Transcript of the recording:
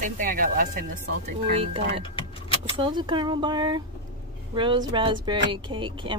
Same thing I got last time, the salted caramel bar. We got a salted caramel bar, rose raspberry cake, and